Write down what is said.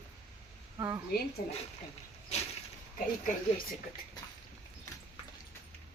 ಹಾಂ. ಏನು ಚೆನ್ನಾಗಿತ್ತು ಕೈ ಕೈಗೆ ಸಿಕ್ಕುತ್ತೆ.